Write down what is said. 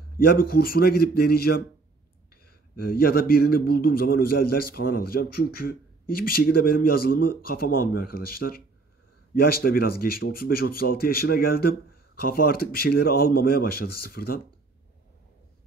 Ya bir kursuna gidip deneyeceğim ya da birini bulduğum zaman özel ders falan alacağım. Çünkü hiçbir şekilde benim yazılımı kafam almıyor arkadaşlar. Yaş da biraz geçti. 35-36 yaşına geldim. Kafa artık bir şeyleri almamaya başladı sıfırdan.